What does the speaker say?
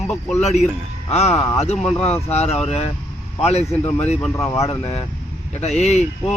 ரொம்ப கொள்ளடிக்கிறாங்க. அதுவும் பண்ணுறான் சார். அவர் பாலேசின்ற மாதிரி பண்ணுறான் வார்டனு. கேட்டால் ஏய் போ.